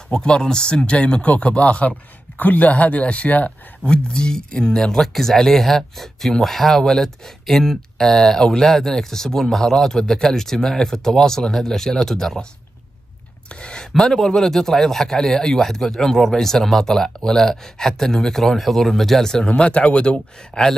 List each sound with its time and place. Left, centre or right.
0.1 s speech: centre; by 3.5 s left
3.8 s speech: left
13.5 s a sound: left
13.9 s speech: centre
19.4 s speech: left